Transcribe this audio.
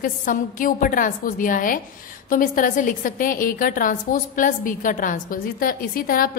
के सम के ऊपर ट्रांसपोज दिया है तो हम इस तरह से लिख सकते हैं ए का transpose plus B का ट्रांसपोज। इसी तरह।